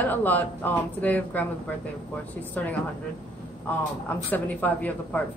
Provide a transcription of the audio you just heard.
A lot. Today is Grandma's birthday, of course. She's turning 100. I'm 75 years apart.